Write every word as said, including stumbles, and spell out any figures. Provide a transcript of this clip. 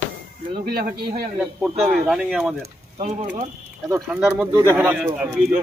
করতে হবে রানিং এ আমাদের। এত ঠান্ডার মধ্যেও দেখা যাচ্ছে।